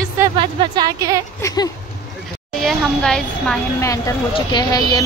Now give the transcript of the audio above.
इससे बच बचा के। ये हम गाइस माहिम में एंटर हो चुके हैं। ये।